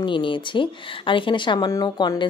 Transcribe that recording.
নিয়ে নিয়েছি। আর এখানে সামান্য কনডেন্স